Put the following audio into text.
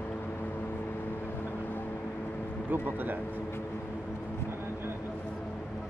القبة طلعت.